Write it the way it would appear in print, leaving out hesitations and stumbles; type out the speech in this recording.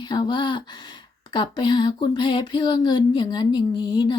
หาว่ากลับไปหาคุณแพรเพื่อเงินอย่างนั้นอย่างนี้นะ